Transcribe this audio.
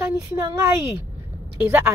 Makanisi na ngai eza.